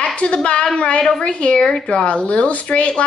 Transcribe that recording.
Back to the bottom right over here, draw a little straight line.